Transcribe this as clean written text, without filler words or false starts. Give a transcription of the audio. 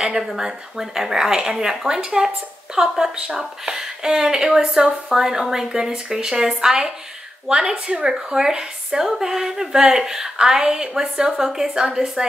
End of the month whenever I ended up going to that pop-up shop, and it was so fun. Oh my goodness gracious. I wanted to record so bad, but I was so focused on just